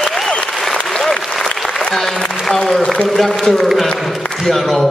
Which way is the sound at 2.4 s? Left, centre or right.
Centre.